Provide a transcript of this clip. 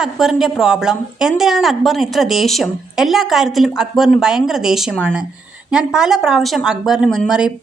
അക്ബറിന്റെ പ്രോബ്ലം? എന്തിനാണ് അക്ബറിന് ഇത്ര ദേഷ്യം? എല്ലാ കാര്യത്തിലും അക്ബറിന് ഭയങ്കര ദേഷ്യമാണ്. ഞാൻ പല പ്രാവശ്യം അക്ബറിന് മുന്നറിയിപ്പ്.